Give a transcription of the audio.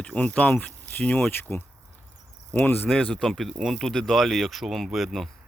Он там в тіньочку. Он знизу, там он туди далі, якщо вам видно.